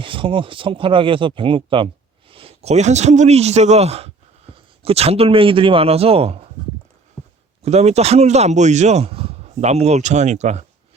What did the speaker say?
성판악에서 백록담 거의 한 3분의 2 지대가 그 잔돌맹이들이 많아서, 그 다음에 또 하늘도 안 보이죠. 나무가 울창하니까.